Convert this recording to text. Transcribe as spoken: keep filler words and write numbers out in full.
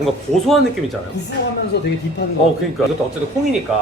뭔가 고소한 느낌 있잖아요. 구수하면서 되게 딥한 거. 어, 그러니까 이것도 어쨌든 콩이니까.